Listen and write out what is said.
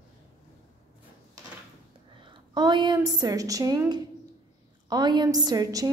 I am searching. I am searching.